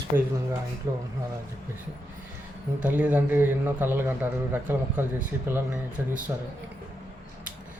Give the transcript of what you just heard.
నిష్ప్రయోజనంగా ఇంట్లో ఉంటున్నారా అని చెప్పేసి. తల్లిదండ్రులు ఎన్నో కలలు కంటారు, రెక్కలు ముక్కలు చేసి పిల్లల్ని చదివిస్తారు.